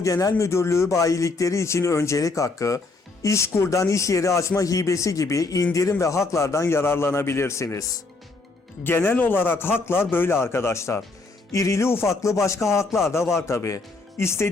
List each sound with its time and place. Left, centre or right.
0.0 s speech: left
3.2 s speech: left
5.9 s a man's voice: left
8.8 s a man's voice: left
11.5 s speech: left
11.9 s a man's voice: left
12.2 s a man's voice: left